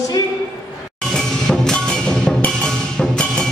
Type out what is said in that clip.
师。